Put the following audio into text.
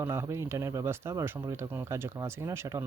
না হবে, ইন্টারনেট ব্যবস্থা বা সম্পর্কিত কোনো কার্যক্রম আছে কিনা সেটাও।